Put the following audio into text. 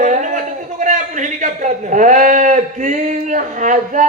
वाटत होतो का नाही आपण हेलिकॉप्टरात? 3000.